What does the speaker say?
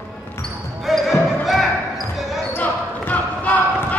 Hey, get back!